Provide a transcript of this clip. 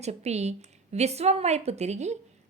చెప్పి విశ్వం వైపు తిరిగి.